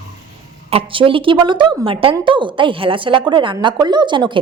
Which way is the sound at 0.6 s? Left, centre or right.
Right.